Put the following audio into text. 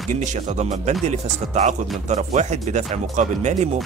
جنش يتضمن بند لفسخ التعاقد من طرف واحد بدفع مقابل مالي.